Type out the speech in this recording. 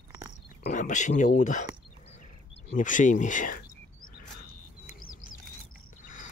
Chyba się nie uda. Nie przyjmie się.